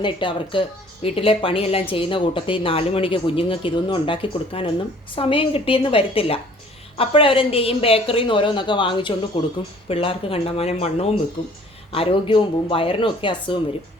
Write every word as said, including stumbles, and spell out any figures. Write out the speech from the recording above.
എന്നിട്ട് അവർക്ക് വീട്ടിലെ പണിയെല്ലാം ചെയ്യുന്ന കൂട്ടത്തിൽ നാല് മണിക്ക് കുഞ്ഞുങ്ങൾക്ക് ഇതൊന്നും ഉണ്ടാക്കി കൊടുക്കാനൊന്നും സമയം കിട്ടിയെന്ന് വരത്തില്ല. അപ്പോഴവരെന്ത് ചെയ്യും? ബേക്കറിയിൽ നിന്ന് ഓരോന്നൊക്കെ വാങ്ങിച്ചുകൊണ്ട് കൊടുക്കും. പിള്ളേർക്ക് കണ്ടമാനം വണ്ണവും വെക്കും, ആരോഗ്യവും പോവും, വയറിനുമൊക്കെ അസുഖം വരും.